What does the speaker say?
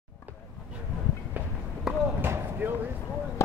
Still his.